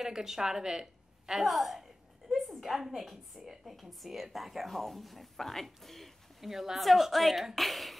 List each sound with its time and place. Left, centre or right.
0.0 s speech: centre
1.4 s a sound: centre
3.4 s a woman's voice: centre